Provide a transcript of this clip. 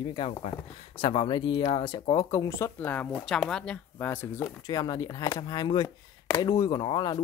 90k một quả. Sản phẩm này thì sẽ có công suất là 100W nhé, và sử dụng cho em là điện 220. Cái đuôi của nó là đuôi.